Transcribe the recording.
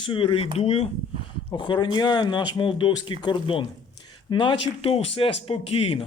Рейдую, охороняю наш молдовський кордон. Начебто все спокійно.